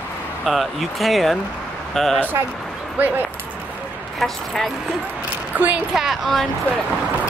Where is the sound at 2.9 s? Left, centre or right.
Right.